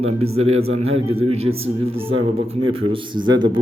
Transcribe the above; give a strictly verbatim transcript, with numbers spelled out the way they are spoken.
Bizlere yazan herkese ücretsiz yıldızname bakımı yapıyoruz. Sizler de bu